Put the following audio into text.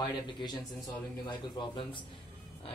Wide applications in solving numerical problems.